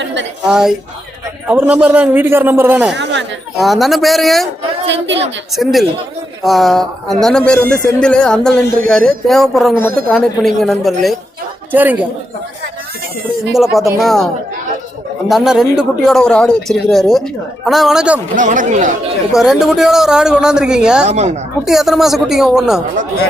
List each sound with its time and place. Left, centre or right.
0.0 s speech: right
0.4 s a man's voice: centre
2.9 s speech: right
3.6 s speech: centre
4.9 s speech: right
5.6 s a man's voice: centre
13.5 s speech: centre
15.3 s speech: centre
18.3 s speech: right
19.4 s speech: centre
21.1 s speech: right
21.6 s speech: centre